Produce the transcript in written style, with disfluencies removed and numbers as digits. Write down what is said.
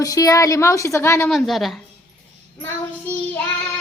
मावशी आली. मावशीचं गाणं म्हण जरा. मावशी.